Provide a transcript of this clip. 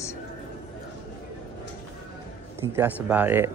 I think that's about it.